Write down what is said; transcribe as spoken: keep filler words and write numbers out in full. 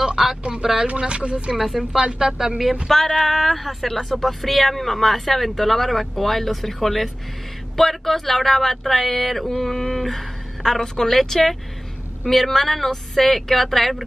A comprar algunas cosas que me hacen falta también para hacer la sopa fría. Mi mamá se aventó la barbacoa y los frijoles puercos. Laura va a traer un arroz con leche. Mi hermana no sé qué va a traer porque